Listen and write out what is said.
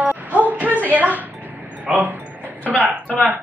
好，出去食嘢啦。好，出發，出發。